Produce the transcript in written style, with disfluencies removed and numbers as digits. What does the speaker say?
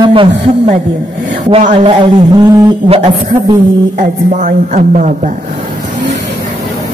Muhammadin wa ala alihi wa ashabihi ajma'in, amma ba'd.